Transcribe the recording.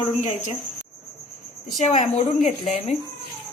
मोडून घ्यायच्या. शेवया मोडून घेतल्या आहे मी.